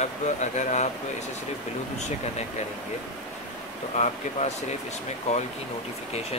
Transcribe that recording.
अब अगर आप इसे सिर्फ ब्लूटूथ से कनेक्ट करेंगे तो आपके पास सिर्फ इसमें कॉल की नोटिफिकेशन।